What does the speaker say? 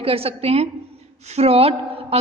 कर सकते हैं। फ्रॉड।